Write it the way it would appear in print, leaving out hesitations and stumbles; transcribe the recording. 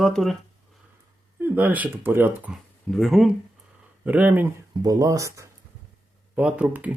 І далі по порядку. Двигун, ремінь, баласт, патрубки.